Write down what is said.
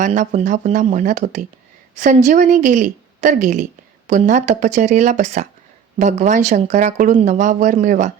पुन्हा पुन्हा म्हणत होते, संजीवनी गेली तर गेली, पुन्हा तपश्चर्येला बसा, भगवान शंकराकडून नवा वर मिळवा.